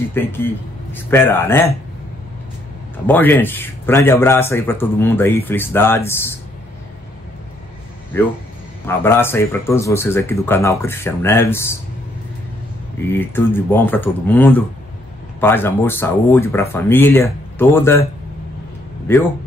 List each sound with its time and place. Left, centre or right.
0.1 s speech: centre
3.1 s speech: centre
8.8 s speech: centre
13.1 s speech: centre
19.1 s speech: centre